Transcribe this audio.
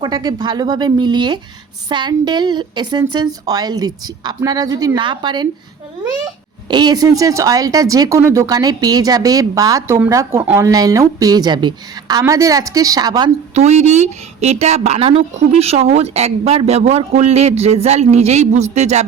কটাকে ভালোভাবে মিলিয়ে sandal essence oil দিচ্ছি। আপনারা যদি না পারেন, এই এসেন্সেন্স অয়েলটা যে কোনো দোকানে পেয়ে যাবে বা তোমরা অনলাইনেও পেয়ে যাবে। আমাদের আজকে সাবান তৈরি। এটা বানানো খুবই সহজ, একবার ব্যবহার করলে রেজাল্ট নিজেই বুঝতে যাবে।